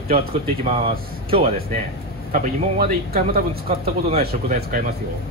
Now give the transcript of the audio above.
では作っていきます。今日はですね、多分今まで一回も多分使ったことない食材使いますよ。